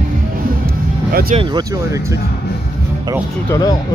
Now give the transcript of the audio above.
Ah tiens, une voiture électrique. Alors tout à l'heure,